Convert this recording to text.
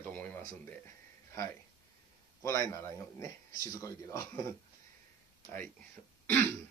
と思いますんで、はい。こないならんようにね、しつこいけど。はい。